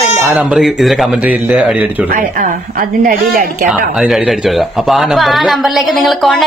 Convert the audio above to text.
ആ നമ്പർ ഇതിലെ കമന്റിന്റെ അടിയിൽ അടിച്ചു കൊടുക്കും. അതിന്റെ അടിയിൽ അടിക്കാം. അതിന്റെ അടിയിൽ അടിച്ചു കൊടുക്കാം. അപ്പൊ ആ നമ്പറിലേക്ക് നിങ്ങൾ കോൺടാക്ട്.